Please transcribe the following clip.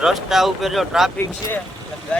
રસ્તા ઉપર જો ટ્રાફિક છે.